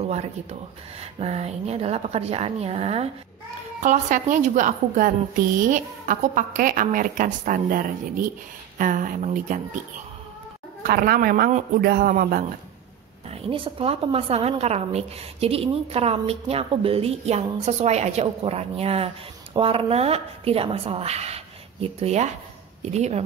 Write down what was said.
Keluar gitu. Nah, ini adalah pekerjaannya. Klosetnya juga aku ganti, aku pakai American Standard, jadi emang diganti karena memang udah lama banget. Nah, ini setelah pemasangan keramik. Jadi ini keramiknya aku beli yang sesuai aja ukurannya. Warna tidak masalah gitu ya. Jadi